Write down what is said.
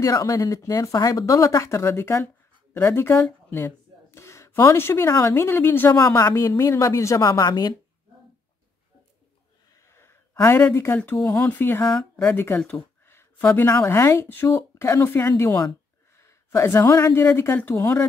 رقمين هن اثنين، فهاي بتضلها تحت ال radical، radical 2. فهون شو بينعمل؟ مين اللي بينجمع مع مين؟ مين اللي ما بينجمع مع مين؟ هاي radical 2، هون فيها radical 2، فبينعمل هاي شو؟ كأنه في عندي 1. فإذا هون عندي radical 2، هون.